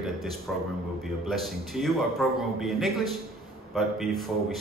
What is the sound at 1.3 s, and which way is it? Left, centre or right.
A man's voice, centre.